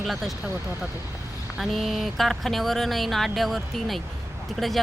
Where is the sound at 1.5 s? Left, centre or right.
Centre.